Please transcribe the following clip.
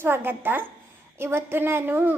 ಸ್ವಾಗತ. ಇವತ್ತು ನಾನು